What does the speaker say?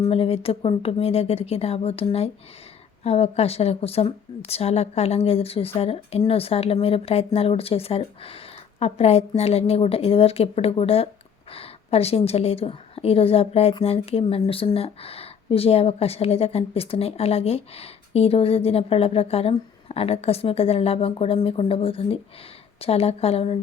మిమ్మల్ని వెతుక్కుంటూ మీ దగ్గరికి రాబోతున్నాయి. అవకాశాల కోసం చాలా కాలంగా ఎదురు చూశారు. ఎన్నోసార్లు మీరు ప్రయత్నాలు కూడా చేశారు. ఆ ప్రయత్నాలన్నీ కూడా ఇదివరకు ఎప్పుడు కూడా పరిశీలించలేదు. ఈరోజు ఆ ప్రయత్నానికి మనసున్న విజయ అవకాశాలు అయితే కనిపిస్తున్నాయి. అలాగే ఈరోజు దినఫలాల ప్రకారం ఆకస్మిక ధన లాభం కూడా మీకు ఉండబోతుంది. చాలా కాలం నుండి.